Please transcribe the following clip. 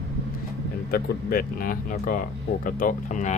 เป็นตะกรุดเบ็ดนะ แล้วก็ผูกกับโต๊ะทำงาน